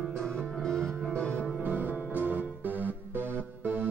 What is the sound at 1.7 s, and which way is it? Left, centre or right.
Music, right.